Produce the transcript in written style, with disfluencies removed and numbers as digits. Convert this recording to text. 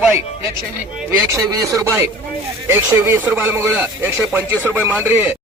120 रुपये, 120 रुपये मुगळ, 125 रुपये मांडरी.